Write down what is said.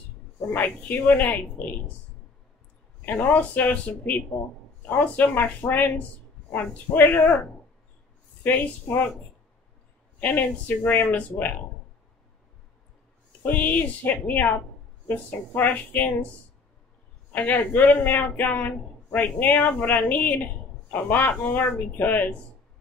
for my Q&A, please. And also some people, also my friends on Twitter, Facebook, and Instagram as well. Please hit me up with some questions. I got a good amount going right now, but I need a lot more because